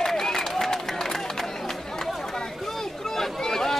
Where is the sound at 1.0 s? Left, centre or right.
Centre.